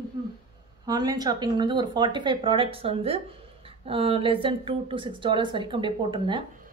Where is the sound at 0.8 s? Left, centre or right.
Centre.